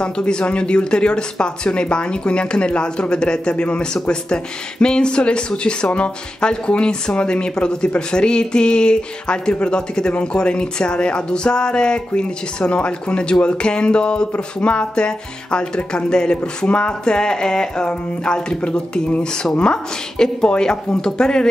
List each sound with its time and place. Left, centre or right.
0.0 s speech: centre